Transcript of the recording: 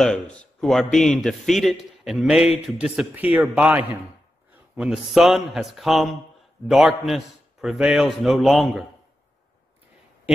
Those who are being defeated and made to disappear by him. When the sun has come, darkness prevails no longer.